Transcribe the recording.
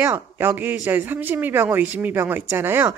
여기 이제 30미병어, 20미병어 있잖아요.